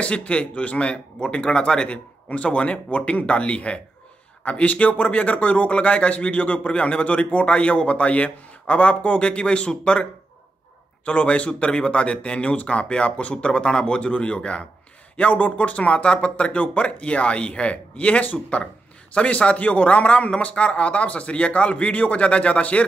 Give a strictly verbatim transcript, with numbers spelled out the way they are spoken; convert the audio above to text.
सिख थे जो इसमें वोटिंग करना चाह रहे थे, उन सबों ने वोटिंग डाली है। अब इसके ऊपर भी अगर कोई रोक लगाएगा, इस वीडियो के ऊपर भी हमने जो रिपोर्ट आई है वो बताई है। अब आपको हो गया कि भाई सूत्र, चलो भाई सूत्र भी बता देते हैं, न्यूज़ कहाँ पे, आपको सूत्र बताना बहुत जरूरी हो गया है। या डॉट कोट समाचार पत्र के ऊपर ये आई है, ये है सूत्र। सभी साथियों को राम राम, नमस्कार, आदाब, सत श्री अकाल। वीडियो को ज़्यादा से ज़्यादा शेयर।